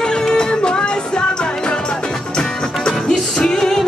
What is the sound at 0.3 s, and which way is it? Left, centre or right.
Music, left.